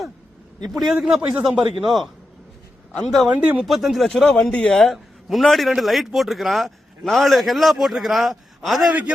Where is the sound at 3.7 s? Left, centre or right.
Centre.